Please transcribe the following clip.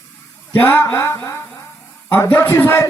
त्या अध्यक्ष साहेब.